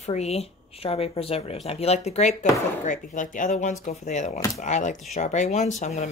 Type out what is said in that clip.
Free strawberry preservatives. Now, if you like the grape, go for the grape. If you like the other ones, go for the other ones. But I like the strawberry ones, so I'm going to